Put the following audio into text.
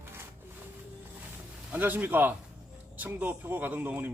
안녕하십니까. 청도 표고가든농원입니다.